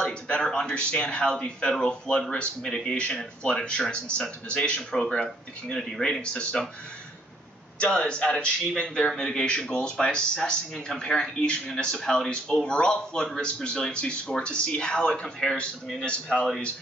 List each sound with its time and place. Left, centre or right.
0.0 s speech: centre
4.9 s speech: centre
7.8 s speech: centre